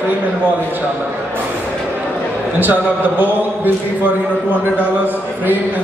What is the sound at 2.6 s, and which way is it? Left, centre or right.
A man's voice, right.